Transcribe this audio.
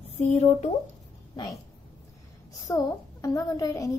0 to 9. So I'm not going to write any.